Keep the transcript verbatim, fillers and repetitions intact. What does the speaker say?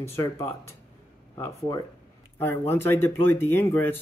Certbot uh, for it. All right, once I deployed the ingress,